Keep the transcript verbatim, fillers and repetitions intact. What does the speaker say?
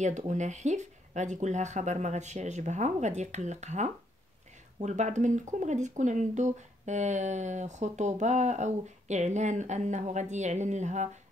ونحيف، غادي يقول لها خبر ما غاديش يعجبها وغادي يقلقها. والبعض منكم غادي يكون عنده آه، خطوبه أو إعلان انه غادي يعلن لها.